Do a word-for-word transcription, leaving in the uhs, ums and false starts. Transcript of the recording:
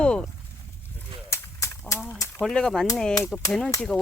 아, 벌레가 많네. 이거 배넌지가.